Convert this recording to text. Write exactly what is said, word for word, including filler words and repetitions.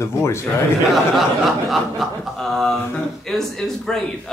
The voice, right? Um, it was it was great.